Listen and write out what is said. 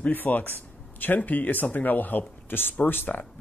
Reflux, Chenpi is something that will help disperse that.